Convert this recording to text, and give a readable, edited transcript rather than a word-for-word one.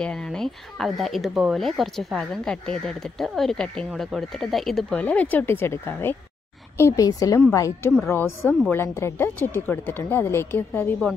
ചെയ്യാനാണേ. അത് ഇതുപോലെ കുറച്ച് ഭാഗം കട്ട് ചെയ്തെടുത്തിട്ട് ഒരു കട്ടിങ് കൂടെ കൊടുത്തിട്ട് ഇതുപോലെ വെച്ചൊട്ടിച്ചെടുക്കാവേ. ഈ പീസിലും വൈറ്റും റോസും വുളൻ ത്രെഡ് ചുറ്റി കൊടുത്തിട്ടുണ്ട്. അതിലേക്ക് ഫെവി ബോണ്ട്.